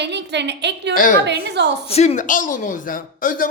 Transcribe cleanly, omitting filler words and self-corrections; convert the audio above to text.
Linklerini ekliyorum, haberiniz olsun. Şimdi al onu Özlem. Özlem.